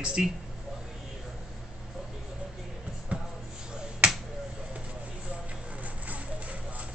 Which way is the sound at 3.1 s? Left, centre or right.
Right.